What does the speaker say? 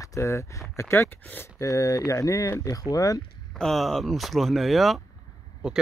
هكاك. يعني الاخوان نوصلوا هنايا.